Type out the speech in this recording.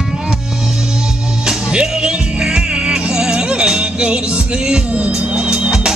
Every night I go to sleep.